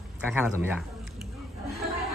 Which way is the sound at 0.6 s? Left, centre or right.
Centre.